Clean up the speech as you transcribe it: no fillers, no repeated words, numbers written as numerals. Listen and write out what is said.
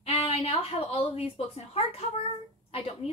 And I now have all of these books in hardcover. I don't need